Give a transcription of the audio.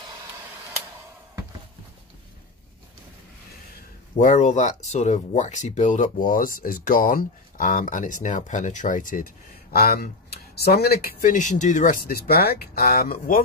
Where all that sort of waxy build-up was is gone, and it's now penetrated. So I'm going to finish and do the rest of this bag. One